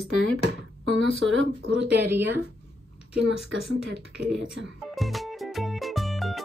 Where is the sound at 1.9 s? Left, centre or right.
Centre.